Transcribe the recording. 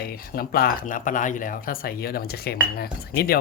น้ำปลากับน้ำปลาร้าอยู่แล้ว ถ้าใส่เยอะเดี๋ยวมันจะเค็มนะใส่นิดเดียว